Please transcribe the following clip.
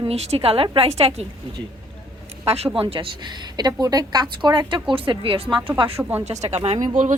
মিষ্টি কালার, প্রাইসটা কি? জি। 550। এটা পুরোটাই কাজ করা একটা কোর্সেট ভিউয়ার্স, মাত্র 550 টাকা। মানে আমি বলবো।